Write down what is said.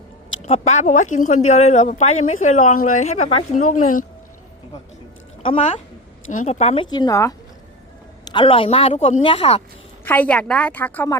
ป๊าป๊าบอกว่ากินคนเดียวเลยเหรอป๊าป๊ายังไม่เคยลองเลย ให้ป๊าป๊ากินลูกหนึ่ง เอามาป๊าป๊าไม่กินเหรอ อร่อยมากทุกคนเนี่ยค่ะ ใครอยากได้ทักเข้ามา